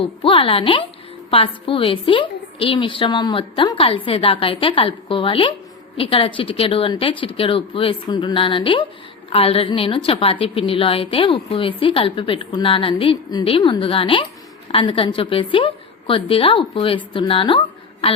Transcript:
ఉప్పు అలానే పసుపు వేసి ఈ మిశ్రమం మొత్తం కలిసేదాకా అయితే కలుపుకోవాలి. ఇక్కడ చిటికెడు అంటే చిటికెడు ఉప్పు వేసుకుంటున్నానండి. ఆల్రెడీ నేను చపాతీ పిండిలో అయితే ఉప్పు వేసి కలిపి పెట్టుకున్నానండి ముందుగానే, అందుకని చెప్పేసి కొద్దిగా ఉప్పు వేస్తున్నాను.